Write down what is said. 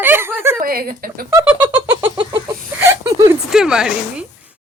হয়ে গেল, বুঝতে পারিনি।